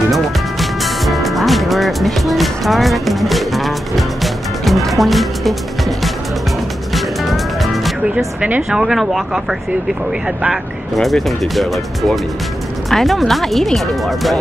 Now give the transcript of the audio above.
You know what? Wow, they were Michelin star recommended in 2015. We just finished. Now we're going to walk off our food before we head back. There might be some dessert like gourmet. I'm not eating anymore, bro.